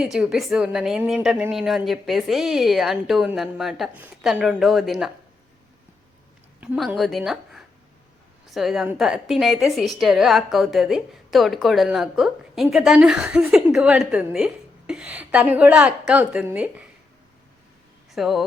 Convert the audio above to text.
చూపిస్తూ ఉన్నాను, ఏం తింటాను నేను అని చెప్పేసి అంటూ ఉందన్నమాట. తను రెండో వదిన, మంగోదిన. సో ఇదంతా తినైతే సిస్టర్, అక్క అవుతుంది, తోటికోడలు నాకు. ఇంకా తను సిగ్గుపడుతుంది, తను కూడా అక్క అవుతుంది. సో.